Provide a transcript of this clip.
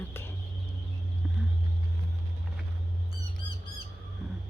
이렇게.